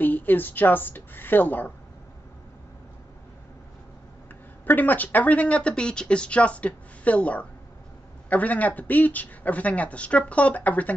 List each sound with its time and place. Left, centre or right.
0.0 s a woman's voice: left
4.6 s speech: left